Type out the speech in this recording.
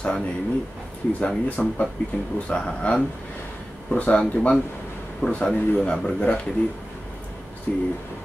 Perusahaannya ini, si Zhang ini sempat bikin perusahaan, cuman perusahaannya juga nggak bergerak, jadi si